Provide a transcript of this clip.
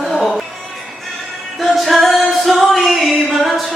더 잔소리 맞춰.